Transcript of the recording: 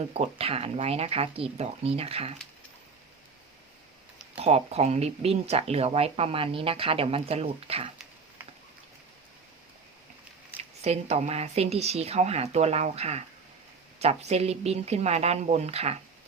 กดฐานไว้นะคะกลีบดอกนี้นะคะ ขอบของริบบิ้นจะเหลือไว้ประมาณนี้นะคะ เดี๋ยวมันจะหลุดค่ะ เส้นต่อมาเส้นที่ชี้เข้าหาตัวเราค่ะ จับเส้นริบบิ้นขึ้นมาด้านบนค่ะ